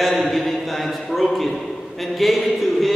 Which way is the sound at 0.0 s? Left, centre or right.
Centre.